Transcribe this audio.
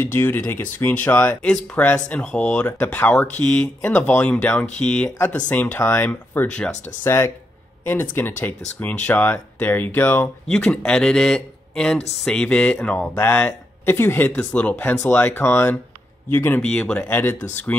Do to take a screenshot is press and hold the power key and the volume down key at the same time for just a sec, and it's going to take the screenshot. There you go. You can edit it and save it and all that. If you hit this little pencil icon, you're going to be able to edit the screen.